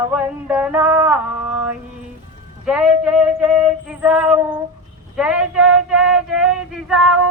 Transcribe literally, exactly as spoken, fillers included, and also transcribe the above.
वंदनाई. जय जय जय Jijau, जय जय जय जय Jijau.